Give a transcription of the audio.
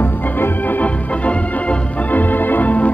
(no speech)